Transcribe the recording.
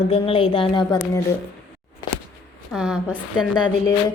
വർഗങ്ങൾ എഴുതാനാണ് പറഞ്ഞത്. ഫസ്റ്റ് എന്താ അതിൽ?